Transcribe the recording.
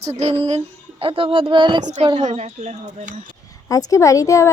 দিন দিন এত ভাত বাড়ালে কি করে হবে? রাখলে হবে না। আজকে বাড়িতে আবার।